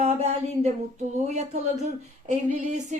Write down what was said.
Beraberliğinde mutluluğu yakaladın. Evliliği.